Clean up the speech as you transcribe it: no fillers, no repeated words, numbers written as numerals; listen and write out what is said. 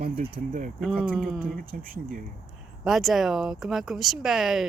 만들 텐데 그 같은 게 없다는 게 참 신기해요. 맞아요. 그만큼 신발.